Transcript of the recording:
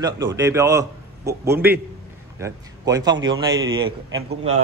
Lượng đổi DBO bộ 4 pin. Đấy. Của anh Phong thì hôm nay thì em cũng.